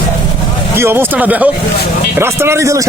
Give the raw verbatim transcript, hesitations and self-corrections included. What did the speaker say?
কি অবস্থাটা দেখো, রাস্তাটারই দিল।